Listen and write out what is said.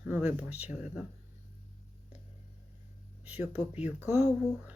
Ну, ви бачили, да? Все, поп'ю каву.